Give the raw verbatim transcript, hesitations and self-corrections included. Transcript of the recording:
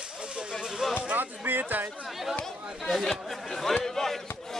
Gratis biertijd.